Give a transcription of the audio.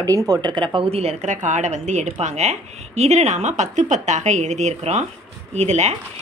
அப்படின்னு போட்டிருக்கிற பகுதியில் இருக்கிற கார்டை வந்து எடுப்பாங்க. இதில் நாம் 10 பத்தாக எழுதியிருக்கிறோம். இதில்.